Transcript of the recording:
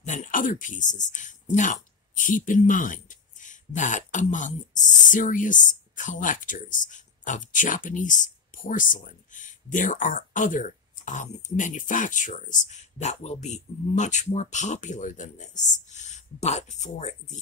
than other pieces. Now, keep in mind that among serious collectors of Japanese porcelain, there are other manufacturers that will be much more popular than this. But for the